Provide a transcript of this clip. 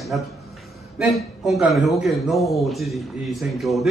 なと。ね、今回の兵庫県の知事選挙で。